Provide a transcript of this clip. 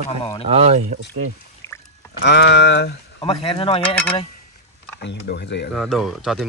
Rồi, ok. Au ꞌmá khen cho nó nhé, em cô đây. Anh đổ hết rồi ạ. Đổ cho thêm.